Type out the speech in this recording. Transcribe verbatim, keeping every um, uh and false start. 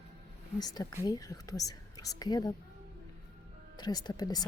Ось такий, що хтось розкидав. триста п'ятдесят.